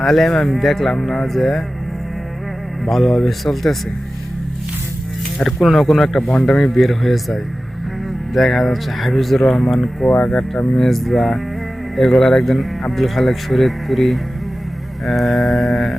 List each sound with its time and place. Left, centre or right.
0.0 s speech: centre
2.8 s speech: centre
5.4 s speech: centre
6.7 s speech: centre
10.8 s speech: centre